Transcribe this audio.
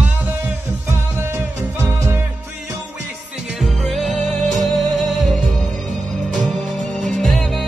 Father, Father, Father, to you we sing and pray. Never.